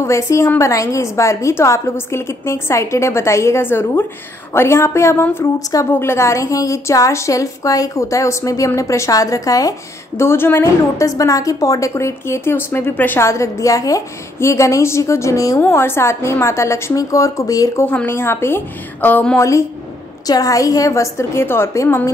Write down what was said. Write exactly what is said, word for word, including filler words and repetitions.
वैसे ही हम बनाएंगे इस बार भी। तो आप लोग उसके लिए कितने एक्साइटेड है बताइएगा ज़रूर। और यहाँ पे अब हम फ्रूट्स का भोग लगा रहे हैं। ये चार शेल्फ का एक होता है, उसमें भी हमने प्रसाद रखा है। दो जो मैंने लोटस बना के पॉट डेकोरेट किए थे उसमें भी प्रसाद रख दिया है। ये गणेश जी को जनेऊ और साथ में माता लक्ष्मी को और कुबेर को हमने यहाँ पे मौली चढ़ाई है वस्त्र के तौर पे। मम्मी।